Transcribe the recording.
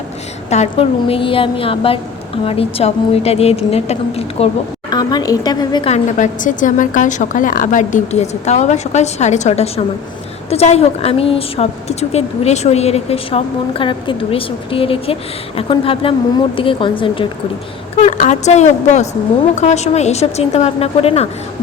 তারপর রুমে গিয়ে আমি আবার আমার এই চপ মুড়িটা দিয়ে ডিনারটা কমপ্লিট করব। আমার এটা ভেবে কান্না পাচ্ছে যে আমার কাল সকালে আবার ডিউটি আছে, তাও আবার সকাল 6:30টার সময়। তো যাই হোক, আমি সব কিছুকে দূরে সরিয়ে রেখে, সব মন খারাপকে দূরে সরিয়ে রেখে এখন ভাবলাম মোমোর দিকে কনসেন্ট্রেট করি। কারণ আর যাই হোক বস, মোমো খাওয়ার সময় এইসব চিন্তা ভাবনা করে না।